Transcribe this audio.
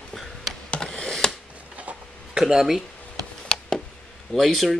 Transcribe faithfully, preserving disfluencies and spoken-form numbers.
Konami, Laser.